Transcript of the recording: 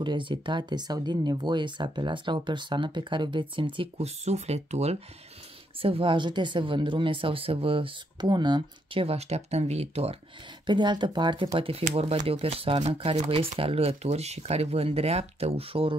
Curiozitate sau din nevoie să apelați la o persoană pe care o veți simți cu sufletul să vă ajute să vă îndrume sau să vă spună ce vă așteaptă în viitor. Pe de altă parte, poate fi vorba de o persoană care vă este alături și care vă îndreaptă ușor,